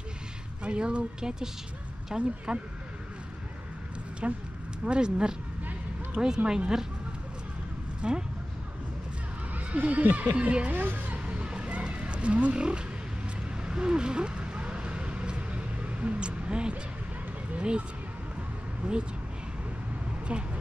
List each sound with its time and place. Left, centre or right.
0.7 s speech: right
4.2 s speech: right
8.0 s speech: right
9.7 s speech: right
10.7 s a woman's voice: right
11.2 s roaring cats: right
13.7 s vehicle: right
17.6 s speech: right
18.8 s speech: centre
20.3 s speech: right